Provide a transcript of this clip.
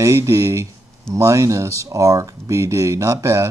AD minus arc BD. Not bad.